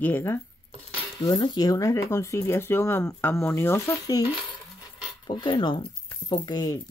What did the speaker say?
Llega. Bueno, si es una reconciliación armoniosa, sí. ¿Por qué no? Porque